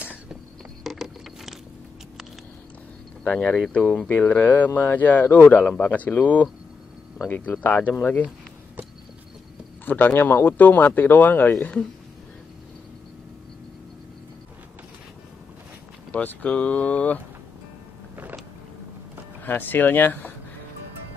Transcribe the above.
Kita nyari tumpil remaja. Aduh, dalam banget sih lu. Lagi lu tajam lagi. Pedangnya mah utuh, mati doang kali. Bosku, hasilnya.